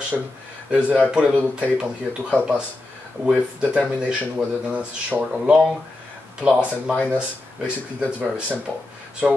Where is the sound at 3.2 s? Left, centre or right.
Centre.